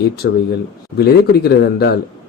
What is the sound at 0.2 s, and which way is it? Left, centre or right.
Speech, left.